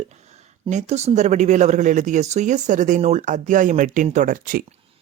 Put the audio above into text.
நெத்து சுந்தரவடிவேல் அவர்கள் எழுதிய சுயசரிதை நூல் அத்தியாயம் 8 தொடர்ச்சி.